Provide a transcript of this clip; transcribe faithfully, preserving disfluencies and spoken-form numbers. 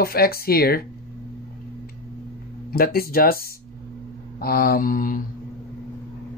Of x here, that is just um,